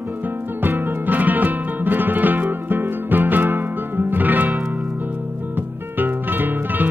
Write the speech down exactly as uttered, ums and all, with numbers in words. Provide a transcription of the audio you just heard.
(no speech)